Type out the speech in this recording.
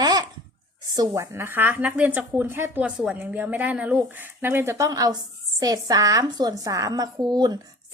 ส่วนนะคะ นักเรียนจะคูณแค่ตัวส่วนอย่างเดียวไม่ได้นะลูก นักเรียนจะต้องเอาเศษ3ส่วน3มาคูณ